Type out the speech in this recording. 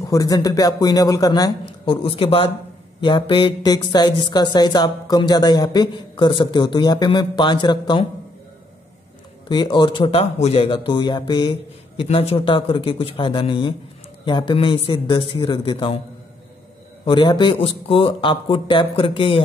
Horizontal पे आपको enable करना है और उसके बाद यहाँ पे टेक्स्ट साइज, इसका साइज आप कम ज़्यादा यहाँ पे कर सकते हो। तो यहाँ पे मैं 5 रखता हूँ तो ये और छोटा हो जाएगा। तो यहाँ पे इतना छोटा करके कुछ फायदा नहीं है, यहाँ पे मैं इसे 10 ही रख देता हूँ। और यहाँ पे उसको आपको टैप करके।